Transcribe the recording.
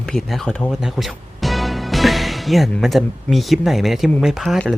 ผิดนะขอโทษนะคุณผู้ชม เหี้ยมันจะมีคลิปไหนไหมเนี่ยที่มึงไม่พลาดอะไร